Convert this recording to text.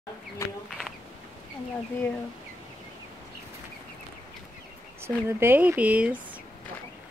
I love you. So the babies.